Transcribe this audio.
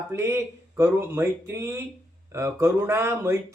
आपली मैत्री, करुणा, मैत्री.